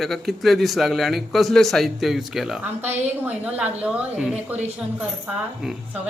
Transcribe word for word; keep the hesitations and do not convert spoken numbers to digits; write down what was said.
ताका कितले दीस लागले आनी कसले साहित्य यूज केला? आमकां एक म्हयनो लागलो हे डेकोरेशन करपाक. सगळें.